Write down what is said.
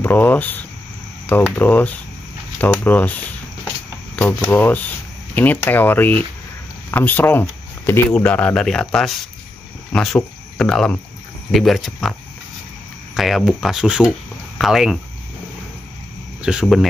Bros, tobros, tobros, tobros. Ini teori Armstrong. Jadi udara dari atas masuk ke dalam, jadi biar cepat. Kayak buka susu kaleng, susu bendera.